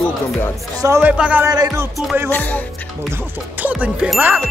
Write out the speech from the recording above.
Gambiarra. Salve aí pra galera aí do YouTube aí, vamos... Mano, eu tô todo empenado.